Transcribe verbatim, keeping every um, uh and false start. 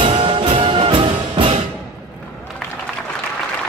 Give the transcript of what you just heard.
(no speech)